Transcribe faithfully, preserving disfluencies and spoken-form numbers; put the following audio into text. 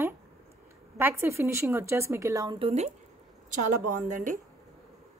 Back side finishing వచ్చేసి మీకు ఇలా ఉంటుంది. చాలా బాగుందండి.